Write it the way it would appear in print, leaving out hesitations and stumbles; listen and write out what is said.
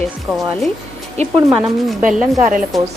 చేసుకోవాలి. ఇప్పుడు మనం బెల్లం గారెల కోసం.